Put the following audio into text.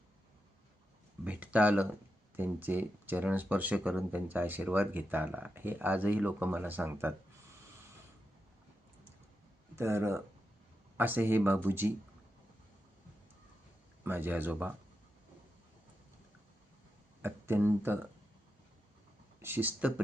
भेटता आलं, त्यांचे चरणस्पर्श करून त्यांचा आशीर्वाद घेता आला, हे आजही लोक मला सांगतात. तर असे हे बाबूजी माझे आजोबा अत्यंत शिस्तप्रिय.